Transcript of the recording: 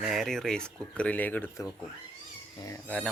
നേരെ ഈ റൈസ് കുക്കറിലേക്ക് എടുത്ത് വെക്കും. കാരണം.